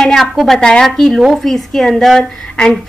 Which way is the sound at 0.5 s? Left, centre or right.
Centre.